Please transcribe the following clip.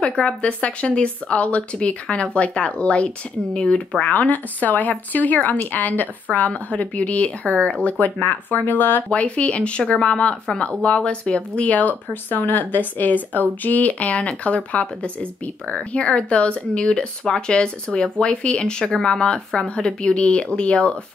I grabbed this section. These all look to be kind of like that light nude brown. So I have two here on the end from Huda Beauty, her liquid matte formula. Wifey and Sugar Mama from Lawless. We have Leo, Persona, this is OG, and ColourPop, this is Beeper. Here are those nude swatches. So we have Wifey and Sugar Mama from Huda Beauty, Leo